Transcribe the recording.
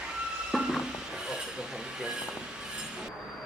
Oh,